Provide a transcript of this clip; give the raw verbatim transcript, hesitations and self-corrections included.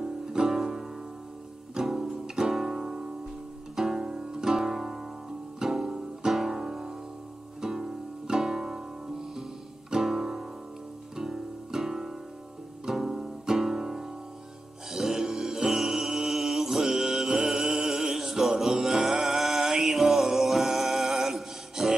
Көлбөз торулай болгон.